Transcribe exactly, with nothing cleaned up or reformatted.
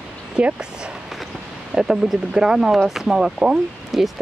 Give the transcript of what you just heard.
Кекс. Это будет гранола с молоком. Есть.